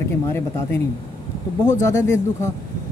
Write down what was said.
के मारे बताते नहीं, तो बहुत ज़्यादा दिल दुखा।